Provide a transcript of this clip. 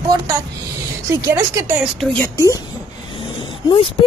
Importa. Si quieres que te destruya a ti, no.